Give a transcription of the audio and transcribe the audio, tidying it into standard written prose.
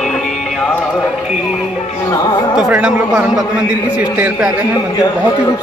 तो फ्रेंड हम लोग भैरोंमाता मंदिर की स्टेयर पे आ गए हैं। मंदिर बहुत ही।